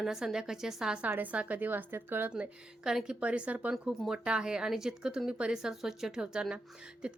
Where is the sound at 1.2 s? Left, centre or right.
Right.